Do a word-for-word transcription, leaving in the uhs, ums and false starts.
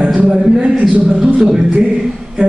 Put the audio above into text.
A trovare Pileggi soprattutto perché